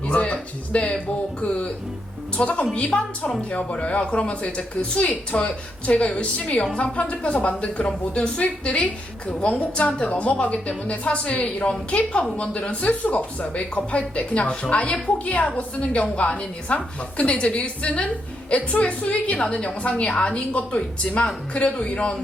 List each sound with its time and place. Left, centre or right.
0.1 s a woman's voice: left